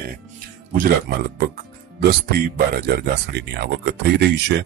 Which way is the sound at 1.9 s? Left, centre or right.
Right.